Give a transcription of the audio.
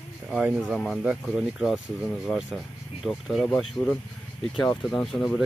Aynı zamanda kronik rahatsızlığınız varsa doktora başvurun. 2 haftadan sonra bırakın.